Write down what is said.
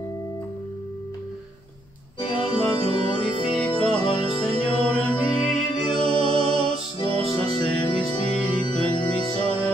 Mi alma glorifica al Señor mi Dios, gózase mi espíritu en mi Salvador.